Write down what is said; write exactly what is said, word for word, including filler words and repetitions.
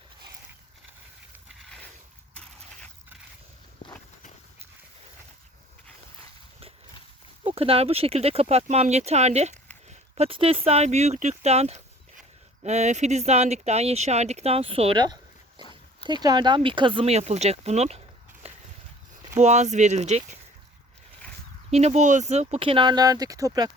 Bu kadar, bu şekilde kapatmam yeterli. Patatesler büyüdükten, filizlendikten, yeşerdikten sonra tekrardan bir kazımı yapılacak bunun. Boğaz verilecek. Yine boğazı bu kenarlardaki toprak.